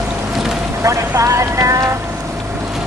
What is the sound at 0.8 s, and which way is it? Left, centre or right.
Vehicle, right.